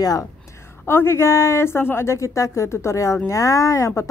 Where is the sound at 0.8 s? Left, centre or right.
Left.